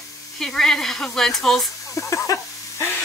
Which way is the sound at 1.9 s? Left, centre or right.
Left.